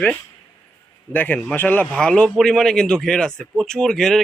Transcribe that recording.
দেখেন মাশাআল্লাহ ভালো পরিমাণে কিন্তু ঘের আছে, প্রচুর ঘেরের।